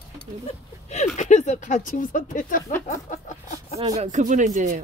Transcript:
그래서 같이 웃었대잖아. 그러니까 그분은 이제.